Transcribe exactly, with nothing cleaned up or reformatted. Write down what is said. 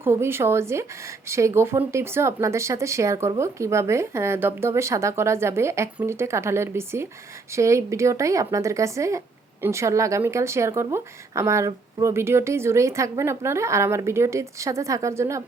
খুবই সহজে। সেই গোপন টিপসও আপনাদের সাথে শেয়ার করব, কিভাবে দবদবে সাদা করা যাবে এক মিনিটে কাঁঠালের বিচি, সেই ভিডিওটাই আপনাদের কাছে ইনশাল্লাহ আগামীকাল শেয়ার করব। আমার পুরো ভিডিওটি জুড়েই থাকবেন আপনারা, আর আমার ভিডিওটির সাথে থাকার জন্য।